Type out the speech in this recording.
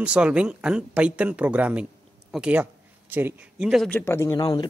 Solving and Python programming. ஓகேயா? சரி, இந்த சப்ஜெக்ட் பார்த்தீங்கன்னா வந்துட்டு.